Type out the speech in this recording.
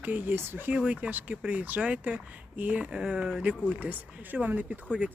Є сухі витяжки, приїжджайте і лікуйтесь. Якщо вам не підходять.